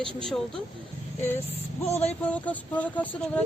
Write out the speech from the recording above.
Geçmiş oldu. Bu olayı provokasyon olarak